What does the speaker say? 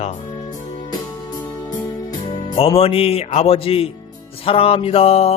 어머니, 아버지 사랑합니다.